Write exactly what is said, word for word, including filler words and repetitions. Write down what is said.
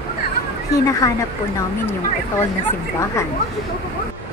Hinahanap po namin yung putol na simbahan.